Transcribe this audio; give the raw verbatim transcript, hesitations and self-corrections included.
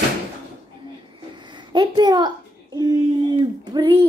E però il primo.